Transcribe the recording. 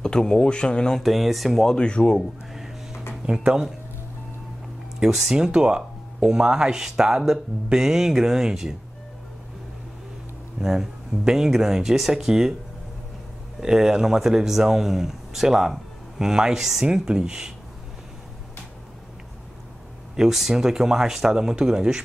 O TruMotion e não tem esse modo jogo. Então eu sinto, ó, uma arrastada bem grande, né? Bem grande. Esse aqui é numa televisão, sei lá, mais simples, eu sinto aqui uma arrastada muito grande. Eu